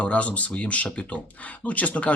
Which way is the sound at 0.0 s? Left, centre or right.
Left.